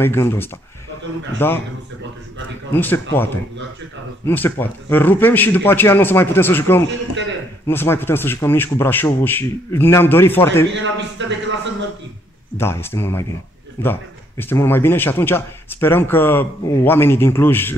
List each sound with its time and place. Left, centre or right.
0.0 s a man's voice: centre
2.7 s a man's voice: centre
4.3 s a man's voice: centre
10.7 s a man's voice: right
12.5 s a man's voice: centre